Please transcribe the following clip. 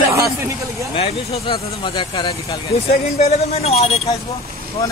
निकल गया। मैं भी सोच रहा था तो मजाक कर रहा है, निकल गया। कुछ सेकंड पहले तो मैंने वहाँ देखा इसको। कौन?